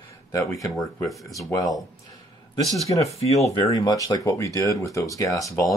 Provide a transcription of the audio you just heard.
that we can work with as well. This is going to feel very much like what we did with those gas volumes.